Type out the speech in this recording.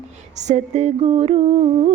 Satguru.